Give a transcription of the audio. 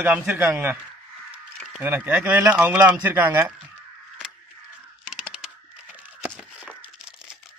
அமைச்சிருக்காங்க. இதை நான் கேட்கவே இல்லை, அவங்களும் அமைச்சிருக்காங்க.